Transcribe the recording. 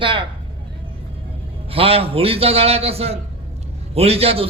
हा होळीचा जाळाचा सण, होळीच्या.